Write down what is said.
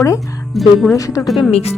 করে বেগুনের সাথে ওটাকে মিক্স।